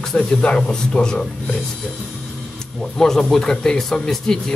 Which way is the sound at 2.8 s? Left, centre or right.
Centre.